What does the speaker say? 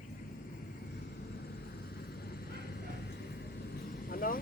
Ano?